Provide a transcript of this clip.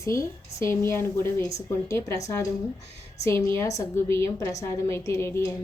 సేమియాను కూడా వేసుకుంటే ప్రసాదము సేమియా సగ్గుబియ్యం ప్రసాదం అయితే రెడీ.